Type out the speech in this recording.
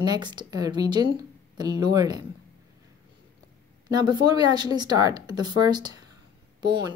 Next region, the lower limb. Now, before we actually start the first bone